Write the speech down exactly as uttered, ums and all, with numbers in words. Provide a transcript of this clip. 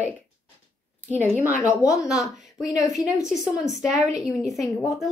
You know, you might not want that. But, you know, if you notice someone staring at you and you think, what the